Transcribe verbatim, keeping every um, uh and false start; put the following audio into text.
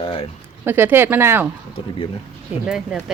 มะเขือเทศมะนาว ตัวพี่เบียมนะ ขีดเลยแล้วแต่